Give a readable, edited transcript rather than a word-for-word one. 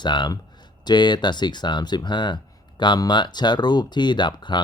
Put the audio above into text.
3 เจตสิก 35 กัมมชรูปที่ดับ